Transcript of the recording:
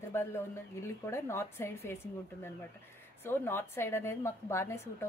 హైదరాబాద్లో ఉన్న ఇల్లు కూడా north side facing ఉంటుంది అనమాట. So north side అనేది మాకు బాగానే సూట్.